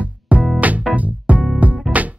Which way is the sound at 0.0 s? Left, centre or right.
Right.